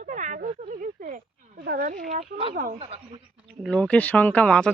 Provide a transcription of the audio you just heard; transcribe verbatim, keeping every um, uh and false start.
লোকের সংখ্যা মাথা।